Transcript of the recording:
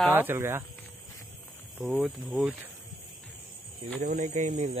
कहाँ चल गया भूत? भूत इधर नहीं कहीं मिल रहा।